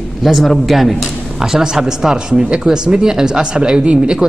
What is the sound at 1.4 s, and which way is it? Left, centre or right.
Speech, centre.